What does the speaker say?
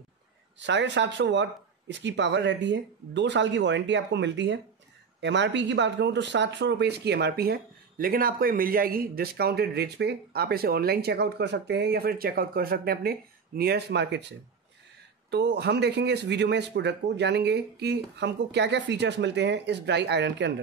750 वाट इसकी पावर रहती है, 2 साल की वारंटी आपको मिलती है। MRP की बात करूँ तो 700 रुपये इसकी MRP है, लेकिन आपको ये मिल जाएगी डिस्काउंटेड रेट्स पे। आप इसे ऑनलाइन चेकआउट कर सकते हैं या फिर चेकआउट कर सकते हैं अपने नियरेस्ट मार्केट से। तो हम देखेंगे इस वीडियो में इस प्रोडक्ट को, जानेंगे कि हमको क्या क्या फीचर्स मिलते हैं इस ड्राई आयरन के अंदर।